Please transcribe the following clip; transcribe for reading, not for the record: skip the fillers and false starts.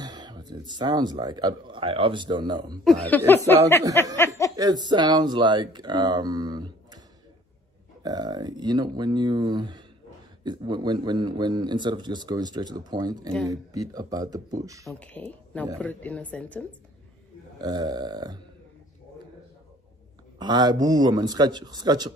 It sounds like, I obviously don't know, but it sounds like, you know, when instead of just going straight to the point and you beat about the bush. Okay, now put it in a sentence. Hayi buwa man,